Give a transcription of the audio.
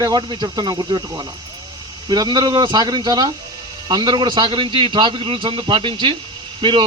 కాబట్టి మీకు చెప్తున్నాం, గుర్తుపెట్టుకోవాలా. మీరందరూ కూడా సహకరించాలా? అందరూ కూడా సహకరించి ఈ ట్రాఫిక్ రూల్స్ అందరూ పాటించి మీరు.